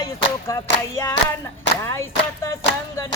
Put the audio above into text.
સુખ કૈયા ન જાય સતસંગ.